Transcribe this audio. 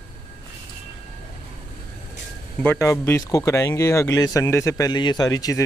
But अब इसको कराएंगे अगले संडे से पहले ये सारी चीज़ें।